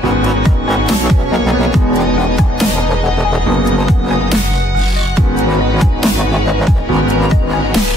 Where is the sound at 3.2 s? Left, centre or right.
Centre.